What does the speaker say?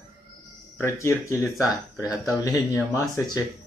Протирки лица, приготовление масочек.